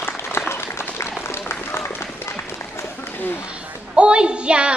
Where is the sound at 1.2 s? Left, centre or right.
Left.